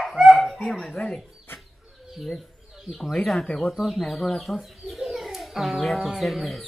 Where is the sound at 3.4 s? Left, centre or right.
Left.